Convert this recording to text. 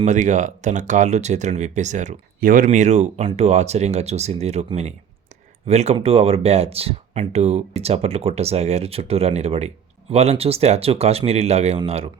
నెమ్మదిగా తన కాళ్ళు చేతులను విప్పేశారు. ఎవరు మీరు అంటూ ఆశ్చర్యంగా చూసింది Rukmini. Welcome to our batch అంటూ చప్పట్లు కొట్టసాగారు చుట్టూరా నిలబడి. వాళ్ళని చూస్తే అచ్చు కాశ్మీరీలాగే ఉన్నారు.